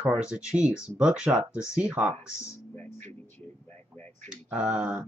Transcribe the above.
Cars, the Chiefs. Buckshot, the Seahawks.